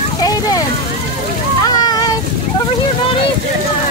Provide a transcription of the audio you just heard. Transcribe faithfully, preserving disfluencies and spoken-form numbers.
Aiden. Hi. Over here, buddy.